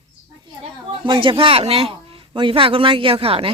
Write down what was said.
เบิ่งสภาพแน่เบิ่งสภาพคนมาเกี่ยวข้าวแน่